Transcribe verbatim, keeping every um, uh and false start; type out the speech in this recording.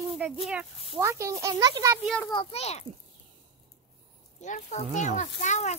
The deer walking, and look at that beautiful plant. Beautiful plant with flowers.